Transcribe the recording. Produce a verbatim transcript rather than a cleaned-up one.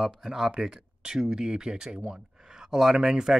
Up an optic to the A P X A one. A lot of manufacturers